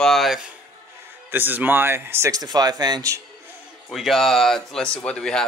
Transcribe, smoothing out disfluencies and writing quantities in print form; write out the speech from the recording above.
This is my 65 inch. We got, let's see, what do we have?